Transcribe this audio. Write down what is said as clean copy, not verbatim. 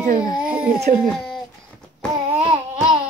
Thương rồi, dễ thương rồi.